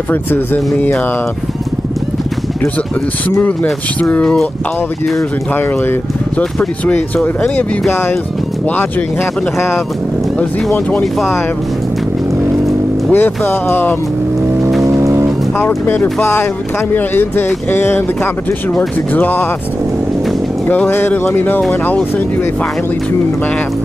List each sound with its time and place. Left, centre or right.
0.1 s speech: left
3.3 s speech: left
6.6 s speech: centre
13.1 s speech: left
14.9 s music: right
15.6 s speech: left
20.6 s speech: left